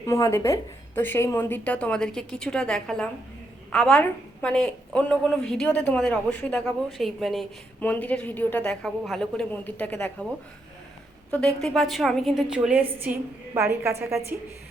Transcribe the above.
মহাদেবের। তো সেই মন্দিরটা তোমাদেরকে কিছুটা দেখালাম। আবার মানে অন্য কোনো ভিডিওতে তোমাদের অবশ্যই দেখাবো, সেই মানে মন্দিরের ভিডিওটা দেখাবো, ভালো করে মন্দিরটাকে দেখাবো। তো দেখতেই পাচ্ছ আমি কিন্তু চলে এসেছি বাড়ির কাছাকাছি।